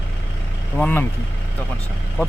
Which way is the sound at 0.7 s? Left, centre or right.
Centre.